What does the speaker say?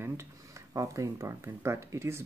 Of the environment, but it is.